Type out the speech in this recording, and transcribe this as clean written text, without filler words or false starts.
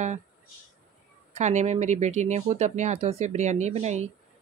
खाने में मेरी बेटी ने ख़ुद अपने हाथों से बिरयानी बनाई।